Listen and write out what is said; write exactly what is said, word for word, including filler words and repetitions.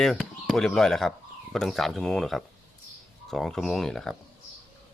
โอ้เรียบร้อยแล้วครับบ่ถึงสามชั่วโมงหรอกครับ สองชั่วโมงนี่แหละครับ